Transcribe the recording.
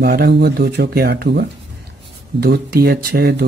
12 हुआ, 2 चौके 8 हुआ, 2 3 6, 2।